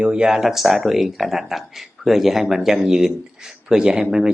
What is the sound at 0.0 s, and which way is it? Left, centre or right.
Speech, right.